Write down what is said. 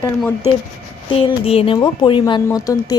তার মধ্যে তেল দিয়ে নেব, পরিমাণ মতন।